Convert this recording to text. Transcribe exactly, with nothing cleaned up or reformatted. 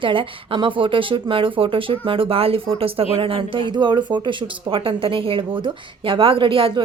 ಅಮ್ಮ, photo shoot ಮಾಡು, photo shoot ಮಾಡು, ಬಾ ಅಲ್ಲಿ ಫೋಟೋಸ್ ತಗೊಳ್ಳೋಣ ಅಂತ. ಇದು ಅವಳು photo shoot spot ಅಂತಲೇ ಹೇಳ್ಬೋದು. ಯಾವಾಗ ರೆಡಿ ಆದರೂ.